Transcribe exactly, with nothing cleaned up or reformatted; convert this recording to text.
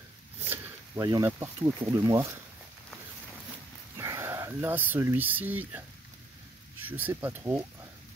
Ouais, il y en a partout autour de moi. Là, celui-ci, je sais pas trop.